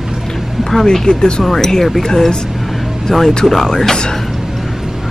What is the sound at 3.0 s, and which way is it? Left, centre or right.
Speech, centre.